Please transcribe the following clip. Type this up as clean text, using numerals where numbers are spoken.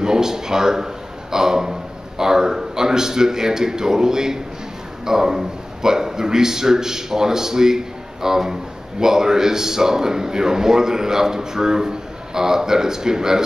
Most part are understood anecdotally, but the research, honestly, while there is some, and more than enough to prove that it's good medicine.